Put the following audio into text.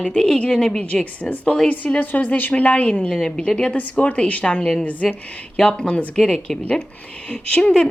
De ilgilenebileceksiniz. Dolayısıyla sözleşmeler yenilenebilir ya da sigorta işlemlerinizi yapmanız gerekebilir. Şimdi